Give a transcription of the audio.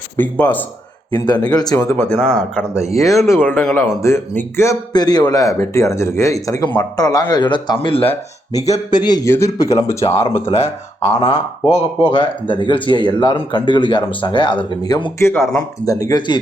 Big pass இந்த நிகழ்ச்சி வந்து பார்த்திங்கன்னா கடந்த 7 வருடங்களாக வந்து மிகப்பெரிய வெற்றி அடைஞ்சிருக்கு. இத்தனைக்கும் மற்ற லாங்குவேஜோட தமிழில் மிகப்பெரிய எதிர்ப்பு கிளம்புச்சு ஆரம்பத்தில். ஆனால் போக போக இந்த நிகழ்ச்சியை எல்லாரும் கண்டுகளிக்க ஆரம்பிச்சிட்டாங்க. அதற்கு மிக முக்கிய காரணம் இந்த நிகழ்ச்சியை.